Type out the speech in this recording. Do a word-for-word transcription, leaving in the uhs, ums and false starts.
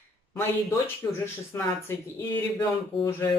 Моей дочке уже шестнадцать, и ребенку уже.